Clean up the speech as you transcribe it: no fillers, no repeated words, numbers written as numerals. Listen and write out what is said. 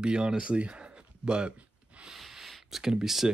Be honestly, but it's gonna be sick.